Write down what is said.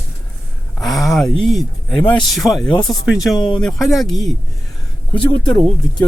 이 MRC와 에어 서스펜션의 활약이 곧이곧대로.